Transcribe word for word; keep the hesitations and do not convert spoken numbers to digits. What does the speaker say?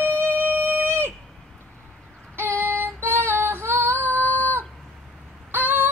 And the home of